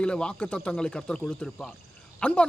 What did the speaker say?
வாக்குத்தத்தங்களை கர்த்தர் கொடுத்திருப்பார். அன்பான.